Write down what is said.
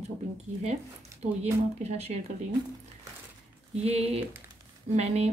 Shopping की है, तो ये मैं आपके साथ शेयर कर रही हूँ। ये मैंने